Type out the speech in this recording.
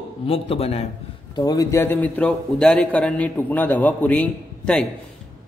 મુક્ત બનાવ્યો. તો હવે વિદ્યાર્થી મિત્રો, ઉદારીકરણની ટૂંકનોંધ હવે પૂરી થઈ.